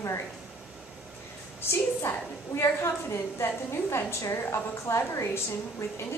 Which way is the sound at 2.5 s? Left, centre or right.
Left.